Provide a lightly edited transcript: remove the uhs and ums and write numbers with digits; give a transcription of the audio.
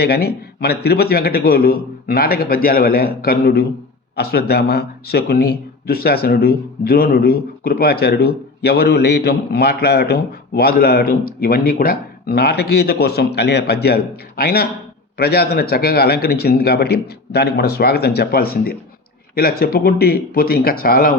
కానీ మన తిరుపతి వెంకటకవులు నాటక పద్యాల వల్లే కర్ణుడు, అశ్వత్థామ, శకుని, దుశ్శాసనుడు, ద్రోణుడు, కృపాచార్యుడు ఎవరు లేయటం, మాట్లాడటం, వాదులాడటం ఇవన్నీ కూడా నాటకీయత కోసం అల్లిన పద్యాలు. అయినా ప్రజాదరణ చక్కగా అలంకరించింది కాబట్టి దానికి మనం స్వాగతం చెప్పాల్సిందే. ఇలా చెప్పుకుంటే పోతే ఇంకా చాలా.